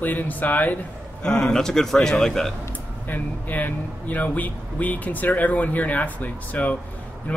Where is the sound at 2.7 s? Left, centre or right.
Left.